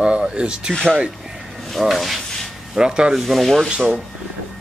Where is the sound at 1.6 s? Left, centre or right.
Centre.